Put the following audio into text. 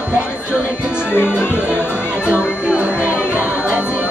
Pedestal and put you in a pit. I don't feel very well.